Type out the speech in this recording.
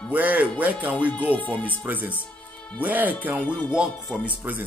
Where can we go from His presence? Where can we walk from His presence?